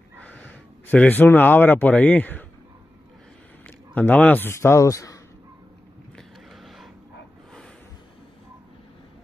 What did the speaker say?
Se les hizo una abra por ahí. Andaban asustados.